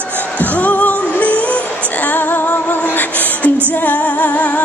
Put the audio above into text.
Pull me down, down.